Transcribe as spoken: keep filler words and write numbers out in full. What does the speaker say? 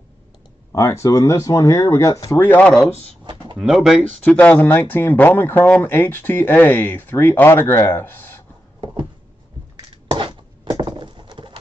All right, so in this one here, we got three autos. No base, two thousand nineteen Bowman Chrome H T A, three autographs.